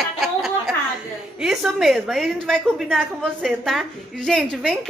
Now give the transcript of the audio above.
Tá convocada. Isso mesmo, aí a gente vai combinar com você, tá? Gente, vem cá.